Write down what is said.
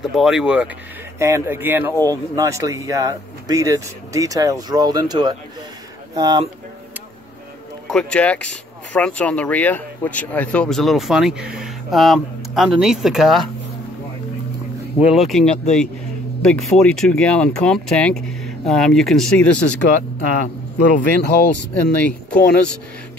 The bodywork, and again all nicely beaded details rolled into it. Quickjacks, fronts on the rear, which I thought was a little funny. Underneath the car, we're looking at the big 42-gallon comp tank. You can see this has got little vent holes in the corners.